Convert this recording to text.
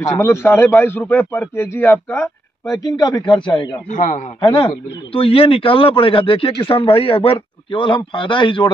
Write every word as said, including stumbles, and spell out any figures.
मतलब साढ़े बाईस रुपए पर केजी आपका पैकिंग का भी खर्च आएगा, हाँ, हाँ, है ना? बिल्कुल, बिल्कुल। तो ये निकालना पड़ेगा। देखिए किसान भाई, अगर केवल हम फायदा ही जोड़।